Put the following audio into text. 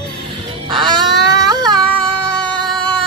Ah!